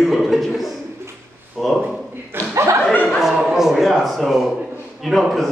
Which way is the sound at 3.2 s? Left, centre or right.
Centre.